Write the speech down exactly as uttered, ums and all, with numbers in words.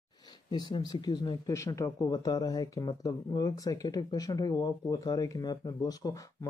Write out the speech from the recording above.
इस M C Qs में एक पेशेंट आपको बता रहा है कि मतलब वो एक साइकेट्रिक पेशेंट है, वो आपको बता रहा है कि मैं अपने बॉस को।